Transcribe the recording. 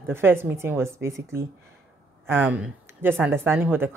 The first meeting was basically just understanding what the